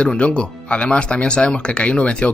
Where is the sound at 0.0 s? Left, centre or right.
Left.